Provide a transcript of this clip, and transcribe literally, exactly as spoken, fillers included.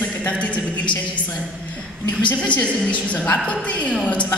כתבתי את זה בגיל שש עשרה. אני חושבת שאיזה מישהו זרק אותי, או צמח.